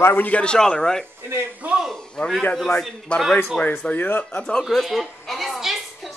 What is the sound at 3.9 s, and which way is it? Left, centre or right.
Speech, left.